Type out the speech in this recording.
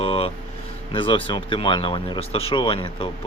Не зовсім оптимально вони розташовані, то.